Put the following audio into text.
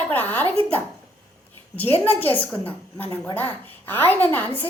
కూడా ఆరగిద్దాం, జీర్ణం చేసుకుందాం. మనం కూడా ఆయనను అనుసరించి.